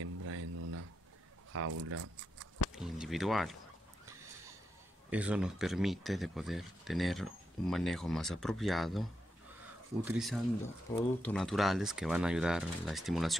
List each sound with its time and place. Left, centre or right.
0.0 s a sound: right
1.5 s speech: right
2.7 s speech: centre
5.1 s speech: centre
10.0 s speech: centre